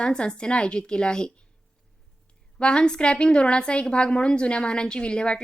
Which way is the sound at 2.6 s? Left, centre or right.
Centre.